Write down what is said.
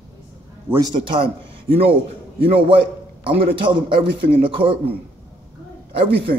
Waste of time. You know what? I'm gonna tell them everything in the courtroom. Everything.